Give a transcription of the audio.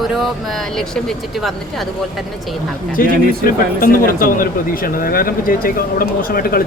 ഓരോ ലക്ഷ്യം വെച്ചിട്ട് വന്നിട്ട് അതുപോലെ തന്നെ ചെയ്യുന്ന ആൾക്കാർ. ചേച്ചി, ഇത്രയും പെട്ടെന്ന് പുറത്താവുന്ന ഒരു പ്രതീക്ഷ ഉണ്ട്. കാരണം ചേച്ചി അവിടെ മോശമായിട്ട്.